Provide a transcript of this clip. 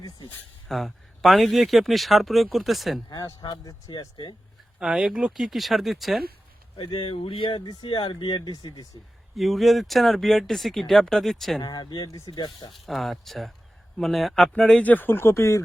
দিছি। হ্যাঁ, পানি দিয়ে কি আপনি সার প্রয়োগ করতেছেন? হ্যাঁ, সার দিচ্ছি আজকে। এগুলো কি কি সার দিচ্ছেন? ওই যে ইউরিয়া দিছি আর বিআরডিসি দিছি। ইউরিয়া দিচ্ছেন আর বিআরটিসি কি ড্যাপটা দিচ্ছেন? হ্যাঁ, বিআরডিসি ড্যাপটা। আচ্ছা, মানে আপনার এই যে ফুলকপির